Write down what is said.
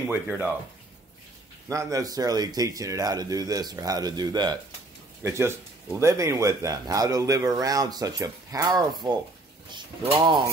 With your dog. Not necessarily teaching it how to do this or how to do that. It's just living with them, how to live around such a powerful, strong